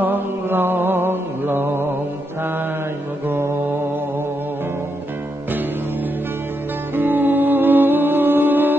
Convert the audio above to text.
Long, long, long time ago.